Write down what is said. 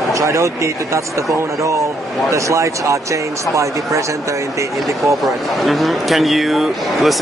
So I don't need to touch the phone at all. The slides are changed by the presenter in the corporate. Can you listen?